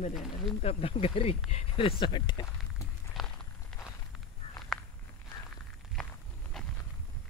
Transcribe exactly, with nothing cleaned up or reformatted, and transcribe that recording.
Room का अपना घर ही रिसोर्ट है।